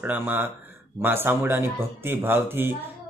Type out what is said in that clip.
કોટડામાં મા ચામુંડાની ભક્તિ ભાવથી.